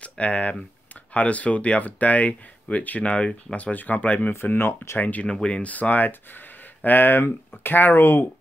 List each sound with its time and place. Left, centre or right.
0.0 s speech: left
4.3 s speech: left
4.9 s speech: left
5.3 s speech: centre; by 8.3 s left